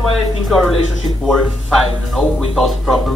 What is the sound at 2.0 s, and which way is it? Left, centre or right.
A man's voice, centre.